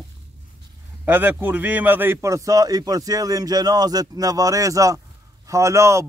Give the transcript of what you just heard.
Edhe kur vijmë edhe i përcjellim xhenazet në varreza, hala.